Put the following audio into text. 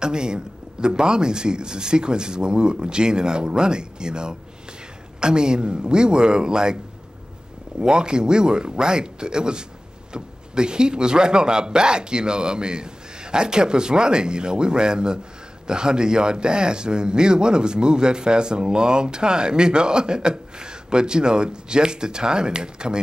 I mean, the bombing sequences when Gene and I were running, you know, I mean, we were like walking, we were right, it was, the heat was right on our back, you know, I mean, that kept us running, you know. We ran the 100-yard dash. I mean, neither one of us moved that fast in a long time, you know. But, you know, just the timing of coming.